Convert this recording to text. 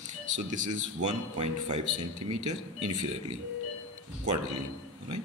So this is 1.5 centimeter inferiorly, caudally, right?